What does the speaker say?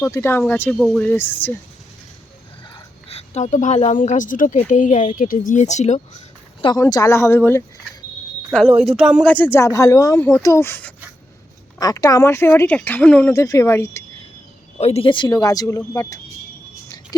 প্রতিটা আম গাছে বউল এসছে। তাও তো ভালো আম গাছ দুটো কেটে দিয়েছিল, তখন জ্বালা হবে বলে। নাহলে ওই দুটো আম গাছে যা ভালো আম হতো, একটা আমার ফেভারিট, একটা আমার ননদের ফেভারিট। ওইদিকে ছিল গাছগুলো, বাট।